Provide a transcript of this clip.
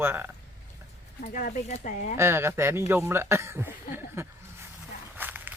ว่า มันกำลังเป็นกระแส เออกระแสนิยมแล้ว